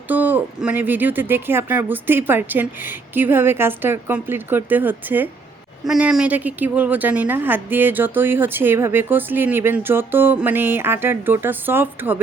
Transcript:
তো মানে ভিডিওতে দেখে আপনারা বুঝতেই পারছেন কিভাবে কাজটা কমপ্লিট করতে হচ্ছে। মানে আমি এটাকে কি বলবো জানি না, হাত দিয়ে যতই হচ্ছে এইভাবে কচলিয়ে নেবেন, যত মানে আটার ডোটা সফট হবে।